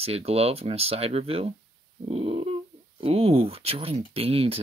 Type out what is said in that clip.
See a glove. We're going to side reveal. Ooh, Jordan Binnington.